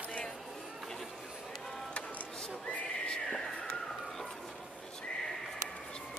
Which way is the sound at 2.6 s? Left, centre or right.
Left.